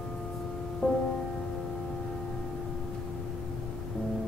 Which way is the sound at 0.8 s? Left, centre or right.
Centre.